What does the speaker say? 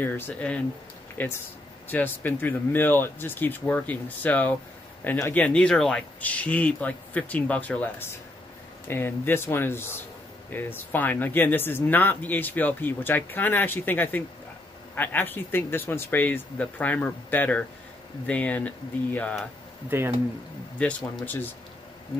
Years, and it's just been through the mill. It just keeps working. So, and again, these are like cheap, like 15 bucks or less. And this one is fine. Again, this is not the HVLP, which I kind of actually think, I actually think this one sprays the primer better than this one, which is